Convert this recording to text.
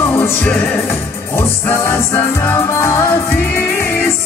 Ostala za nama ti.